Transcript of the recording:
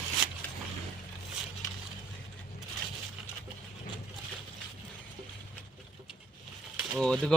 Oh,